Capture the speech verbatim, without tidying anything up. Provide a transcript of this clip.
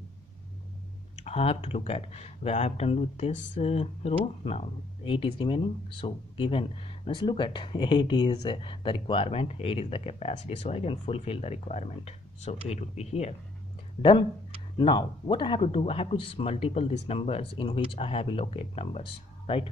I have to look at where I have done with this uh, row. Now eight is remaining. So given, let's look at eight is uh, the requirement, eight is the capacity, so I can fulfill the requirement. So eight would be here. Done. Now what I have to do, I have to just multiple these numbers in which I have allocate numbers, right?